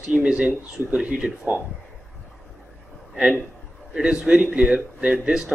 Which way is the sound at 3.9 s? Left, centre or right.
Centre.